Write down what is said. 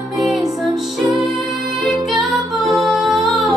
Is unshakable.